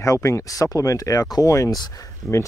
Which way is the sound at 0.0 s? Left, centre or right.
Left.